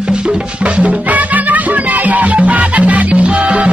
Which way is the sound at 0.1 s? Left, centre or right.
Right.